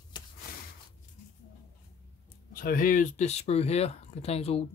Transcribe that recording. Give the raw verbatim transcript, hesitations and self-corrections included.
So here's this sprue here, contains all